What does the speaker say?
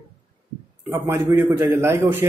आप हमारी वीडियो को ज़्यादा लाइक और शेयर।